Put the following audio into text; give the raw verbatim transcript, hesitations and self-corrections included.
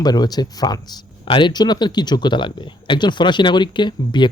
রয়েছে ফ্রান্স। আর এর জন্য আপনার কি যোগ্যতা লাগবে? একজন ফরাসি নাগরিককে বিয়ে।